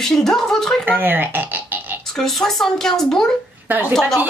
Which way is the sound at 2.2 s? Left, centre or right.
Centre.